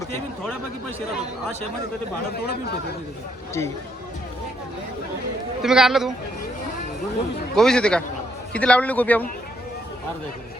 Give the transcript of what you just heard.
ते बी थोड्यापैकी पैसे राहतात आशेमध्ये, तर ते भाडं थोडं बी भेटत नाही त्याचं. ठीक. तुम्ही काय आणलं? तू गोबीच होते का? किती लावलेली गोबी आपण? अर्धा एकर.